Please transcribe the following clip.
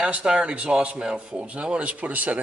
Cast iron exhaust manifolds. And I want to just put a set of